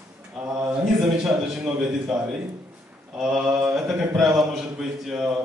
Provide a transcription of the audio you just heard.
Они замечают очень много деталей. Это, как правило, может быть